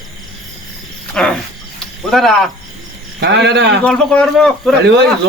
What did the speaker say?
ও দাদা। হ্যাঁ দাদা। কি গল্প করবো তোরা? আরে ওই।